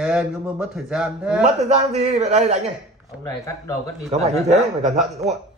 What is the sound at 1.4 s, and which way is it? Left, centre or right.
A man's voice, right.